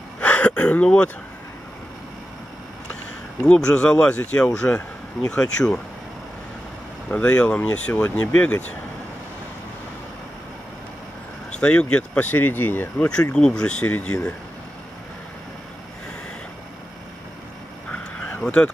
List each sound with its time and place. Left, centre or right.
0.2 s a sound: centre
3.4 s speech: centre
7.1 s speech: centre
11.6 s speech: centre
13.3 s speech: centre
17.9 s a sound: centre